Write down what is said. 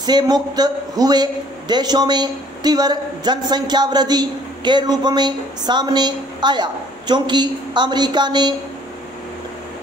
से मुक्त हुए देशों में तीव्र जनसंख्या वृद्धि के रूप में सामने आया। क्योंकि अमेरिका ने।